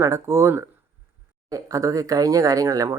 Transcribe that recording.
നടക്കുമോന്ന്. അതൊക്കെ കഴിഞ്ഞ കാര്യങ്ങളല്ലേ മോളെ.